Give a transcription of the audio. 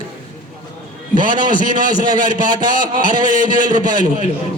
బోనం శ్రీనివాసరావు గారి పాట 65,000 రూపాయలు.